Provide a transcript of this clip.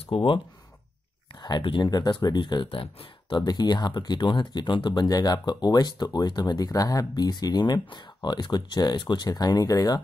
इसको वो हाइड्रोजनेट करता है, इसको रिड्यूस कर देता है। तो अब देखिए यहाँ पर कीटोन है, तो कीटोन तो बन जाएगा आपका OH, तो OH तो हमें दिख रहा है BCD में, और इसको छेड़खानी नहीं करेगा।